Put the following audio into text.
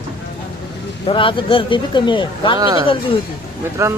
तर आज गर्दी बी कमी आहे. काल किती गर्दी होती. मित्रांनो.